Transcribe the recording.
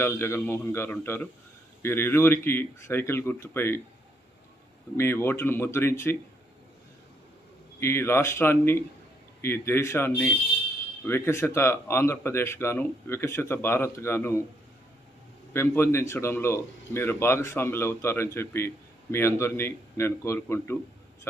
జగన్మోహన్ గారు ఉంటారు. వీరిరువురికి సైకిల్ గుర్తుపై మీ ఓటును ముద్రించి ఈ రాష్ట్రాన్ని, ఈ దేశాన్ని వికసిత ఆంధ్రప్రదేశ్గాను, వికసిత భారత్గాను పెంపొందించడంలో మీరు భాగస్వాములు అవుతారని చెప్పి మీ అందరినీ నేను కోరుకుంటూ.